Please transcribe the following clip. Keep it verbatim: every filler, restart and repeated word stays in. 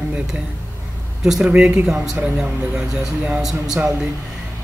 देते हैं जो सिर्फ एक ही काम सर अंजाम देगा। जैसे यहाँ उसने मिसाल दी।